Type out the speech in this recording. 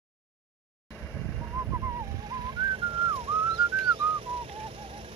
(no speech)